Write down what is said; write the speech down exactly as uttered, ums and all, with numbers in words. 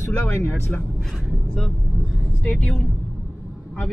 Sula wine यार्ड्सला. So stay tune.